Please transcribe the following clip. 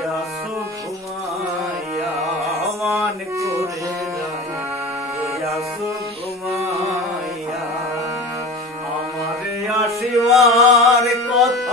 আসো ঘুমাইয়া, মান করে যাই আসো ঘুমাইয়া, আমারে আসিবার কথা।